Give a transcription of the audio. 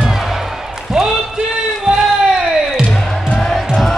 洪俊伟。